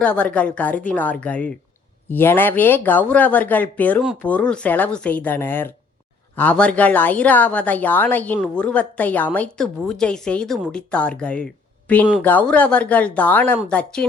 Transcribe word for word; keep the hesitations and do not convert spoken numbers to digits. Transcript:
கௌரவர்கள் கருதினார்கள். எனவே கௌரவர்கள் பெரும் பொருள் செலவு செய்தனர். அவர்கள் ஐராவத யானையின் உருவத்தை அமைத்து பூஜை செய்து முடித்தார்கள். பின் கௌரவர்கள் தானம் தட்சிணை.